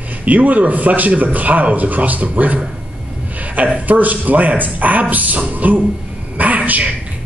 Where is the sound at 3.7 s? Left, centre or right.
Right.